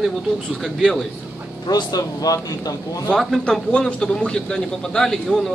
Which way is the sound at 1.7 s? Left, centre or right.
Left.